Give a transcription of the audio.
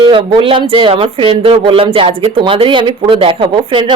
বললাম যে আমার ফ্রেন্ডদেরও বললাম যে আজকে তোমাদেরই আমি পুরো দেখাবো। ফ্রেন্ডরা।